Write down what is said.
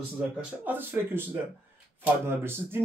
Arkadaşlar. Atış frekansından faydalanabilirsiniz.